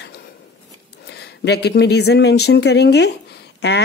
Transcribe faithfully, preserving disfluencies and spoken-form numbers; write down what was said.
Bracket में reason mention करेंगे।